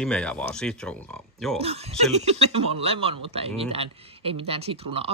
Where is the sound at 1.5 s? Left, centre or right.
Centre.